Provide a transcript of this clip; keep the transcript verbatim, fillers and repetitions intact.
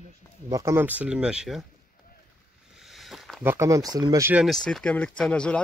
باقا ما مسلماش، باقا ما مسلماش، يعني السيد كامل التنازل.